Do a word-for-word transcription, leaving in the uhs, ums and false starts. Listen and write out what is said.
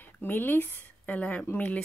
Millis eller Millis.